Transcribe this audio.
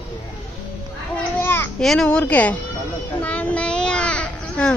ಏನು ಊರಿಗೆ? ಹಾಂ.